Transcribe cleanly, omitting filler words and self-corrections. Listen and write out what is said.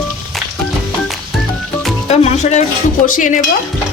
মাংসটা একটু কষিয়ে নেব।